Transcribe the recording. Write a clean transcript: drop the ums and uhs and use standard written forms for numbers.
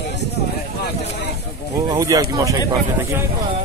Vou arrodear aqui, mostrar aqui pra frente aqui.